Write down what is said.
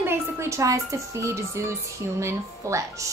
Basically tries to feed Zeus human flesh.